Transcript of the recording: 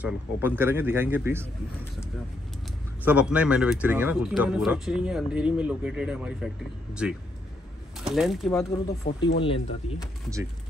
चलो ओपन करेंगे, दिखाएंगे पीस। सब अपना ही मैन्युफैक्चरिंग है ना, खुद का पूरा। मैन्युफैक्चरिंग है, अंधेरी में लोकेटेड है हमारी फैक्ट्री। जी। लेंथ की बात करूँ तो 41 लेंथ आती है। जी।